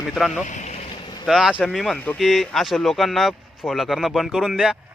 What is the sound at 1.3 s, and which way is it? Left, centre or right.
Speech, centre.